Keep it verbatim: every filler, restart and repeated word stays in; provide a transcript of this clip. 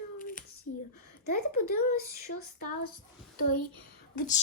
Давайте подивимось, що сталося той.